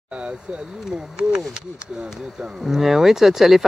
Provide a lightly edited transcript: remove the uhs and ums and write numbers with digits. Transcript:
Salut mon beau, putain, viens-t'en. Mais oui, tu vas aller faire.